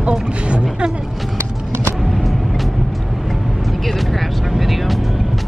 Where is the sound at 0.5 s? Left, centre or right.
Right.